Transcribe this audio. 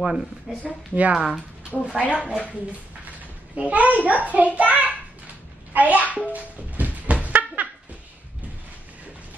One. This one? Yeah. Oof, I don't like these. Hey, don't take that! Oh yeah.